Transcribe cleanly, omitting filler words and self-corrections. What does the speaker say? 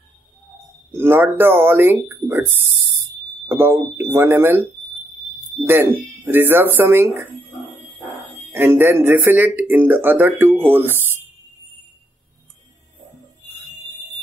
Not the all ink, but about 1 ml. Then reserve some ink and then refill it in the other two holes.